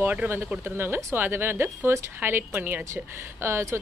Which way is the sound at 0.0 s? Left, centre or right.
Right.